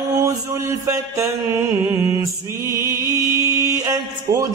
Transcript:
زلفة سيئت.